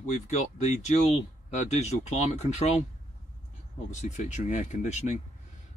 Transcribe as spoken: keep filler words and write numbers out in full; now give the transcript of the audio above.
We've got the dual uh, digital climate control, obviously featuring air conditioning.